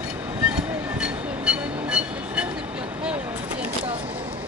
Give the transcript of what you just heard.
Ils disent, ils annoncent quelque chose et puis après, ils viennent pas.